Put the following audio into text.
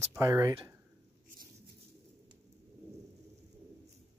It's pyrite.